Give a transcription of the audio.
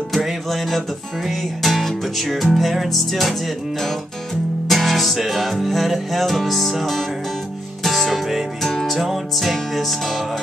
The brave land of the free, but your parents still didn't know. She said, I've had a hell of a summer, so baby, don't take this hard.